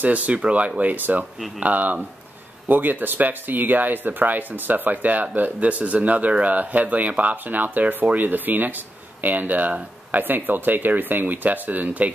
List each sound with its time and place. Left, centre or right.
0.0 s speech: right